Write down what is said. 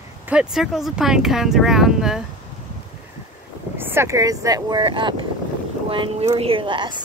Put circles of pine cones around the suckers that were up when we were here last.